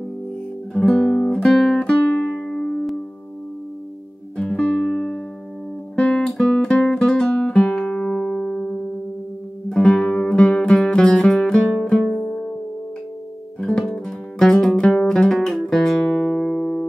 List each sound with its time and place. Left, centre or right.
0.7 s music: centre
2.3 s music: centre
4.4 s music: centre
5.9 s guitar: centre
6.3 s music: centre
12.3 s music: centre
13.6 s music: centre
16.3 s music: centre